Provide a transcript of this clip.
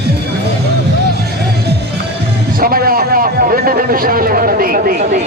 సమయం 2 నిమిషాలు ఉన్నది.